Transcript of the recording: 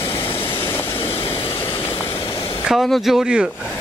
川の上流。